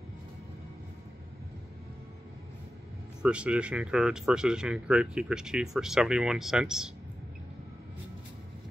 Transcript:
First edition cards, first edition Gravekeeper's Chief for 71 cents.